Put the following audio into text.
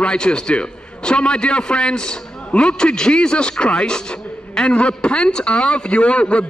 Righteous do. So, my dear friends, look to Jesus Christ and repent of your